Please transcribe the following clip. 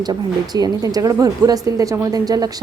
भांड्याची आणि त्यांच्याकडे भरपूर असतील, त्याच्यामुळे त्यांच्या लक्षात.